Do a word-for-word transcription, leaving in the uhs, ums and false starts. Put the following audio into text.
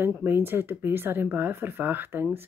Dink mense het op hierdie stadium baie verwagtings.